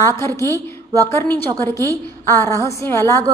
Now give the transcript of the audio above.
ఆఖరికి ఒకరి నుంచి ఒకరికి ఆ రహస్యం ఎలాగో.